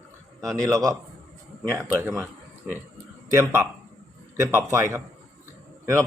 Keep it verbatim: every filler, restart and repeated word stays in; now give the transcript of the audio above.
ตอนนี้เราก็ แงะเปิดขึ้นมา นี่ เตรียมปรับ เตรียมปรับไฟครับ เดี๋ยวเรา